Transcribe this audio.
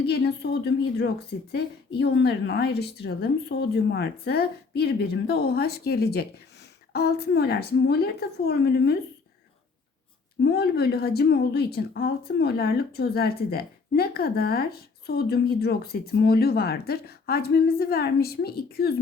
Gelin sodyum hidroksiti iyonlarını ayrıştıralım. Sodyum artı bir birim de OH gelecek. 6 molar. Şimdi molarite formülümüz mol bölü hacim olduğu için 6 molarlık çözeltide ne kadar sodyum hidroksit molü vardır? Hacmimizi vermiş mi? 200.